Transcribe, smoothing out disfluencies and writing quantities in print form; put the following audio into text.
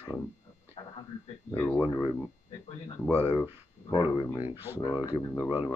Time. They were wondering why they were following me, so I gave them the runaround.